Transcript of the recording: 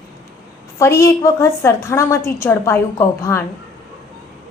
ફરી એક વખત સરથાણામાંથી ઝડપાયું કૌભાંડ.